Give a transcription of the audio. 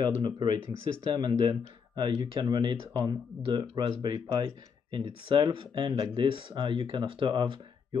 An operating system, and then you can run it on the Raspberry Pi in itself. And like this, you can after have your